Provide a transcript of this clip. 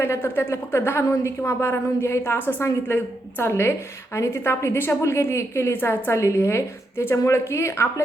तर त्यातल्या फक्त 10 नोंदी किंवा 12 नोंदी आहेत असं सांगितलं चाललं आहे आणि तिथं आपली दिशाभूल केली चाललेली आहे. त्याच्यामुळं की आपल्या.